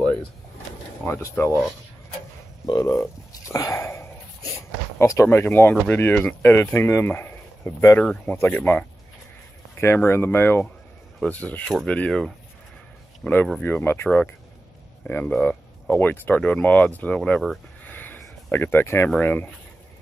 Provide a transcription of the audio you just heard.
Relays. Oh, I just fell off. But I'll start making longer videos and editing them better once I get my camera in the mail. But it's just a short video, an overview of my truck, and I'll wait to start doing mods whenever I get that camera in.